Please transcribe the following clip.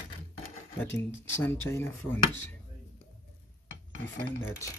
But in some China phones, you find that